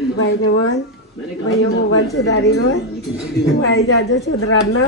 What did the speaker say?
भाई ने बोल, भैया मोबाईल सुधारी रो, भाई जाजो सुधराना।